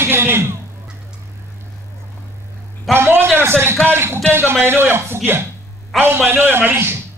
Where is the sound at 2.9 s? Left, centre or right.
Right.